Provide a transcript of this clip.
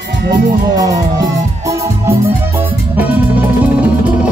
Saludos.